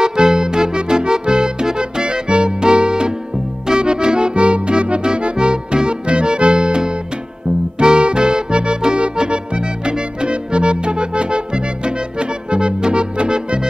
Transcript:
(no speech)